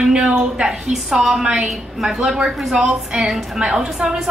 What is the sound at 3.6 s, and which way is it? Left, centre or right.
Speech, right.